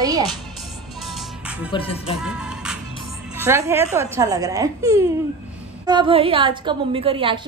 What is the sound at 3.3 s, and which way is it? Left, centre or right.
A woman's voice, centre.